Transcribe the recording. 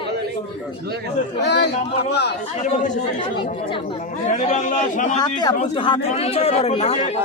শেরেবাংলা সামাজিক হাতে আপু, একটু হাতে উঁচু করেন না।